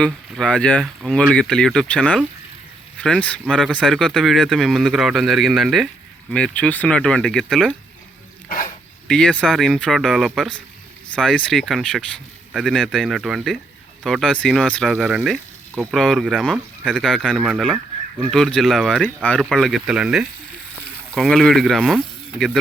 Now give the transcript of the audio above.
రాజా ఒంగోలు గిత్తలు YouTube channel. Friends, మరొక సరికొత్త వీడియోతో మేము ముందుకు రావడం జరిగిందండి. మీరు చూస్తున్నటువంటి గిత్తలు TSR infra developers Saisri construction అధినేత అయినటువంటి తోట శ్రీనివాసరావు గారండి. కొప్పురావూరు గ్రామం, పెదకాకాని మండలం, గుంటూరు జిల్లా వారి ఆరుపళ్ళ గిత్తలండి. కొంగలవీడు గ్రామం. గిద్దలు.